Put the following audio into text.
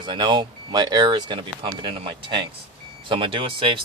I know my air is going to be pumping into my tanks. So I'm going to do a safe.